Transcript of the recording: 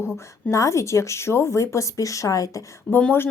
Навіть якщо ви поспішаєте, бо можна.